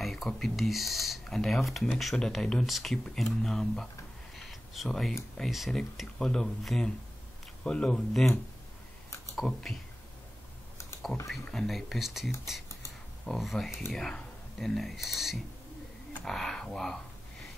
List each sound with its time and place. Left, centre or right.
0.0 s a sound: centre
0.3 s speech: centre
4.4 s a sound: centre
4.8 s speech: centre
9.3 s speech: centre
11.2 s speech: centre
16.3 s speech: centre